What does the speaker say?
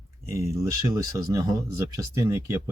І лишилися з нього запчастини, які я